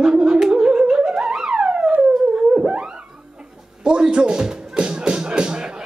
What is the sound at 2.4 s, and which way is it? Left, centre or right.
Theremin, right.